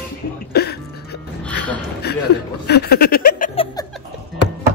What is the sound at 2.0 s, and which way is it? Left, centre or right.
Chuckle, left.